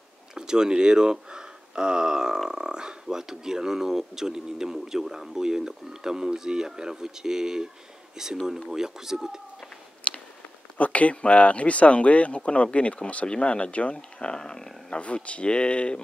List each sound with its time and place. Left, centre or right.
0.3 s speech: centre
10.1 s a sound: left
10.8 s speech: left; by 15.0 s centre
15.0 s speech: left